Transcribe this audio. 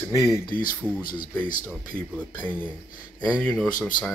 To me, these foods is based on people opinion. And you know, sometimes.